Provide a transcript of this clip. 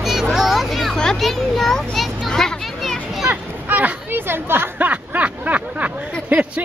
Vil du prøve at give den noget? Ej, spiser den bare. Det.